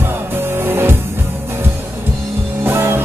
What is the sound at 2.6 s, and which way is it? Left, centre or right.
Music, right.